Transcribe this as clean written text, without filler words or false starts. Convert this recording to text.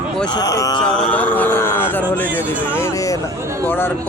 65 চাওয়া দাম, 58,000 হলে দিয়ে দিবে। এর করার।